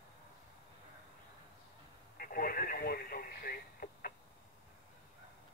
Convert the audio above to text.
Quarter, Engine 1 is on the scene.